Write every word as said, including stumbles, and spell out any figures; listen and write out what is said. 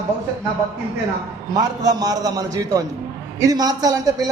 భవిష్యత్, నా భక్తి ఇంతేనా, మారుతుందా మారదా మన జీవితం అని చెప్పి. ఇది మార్చాలంటే పిల్లలు.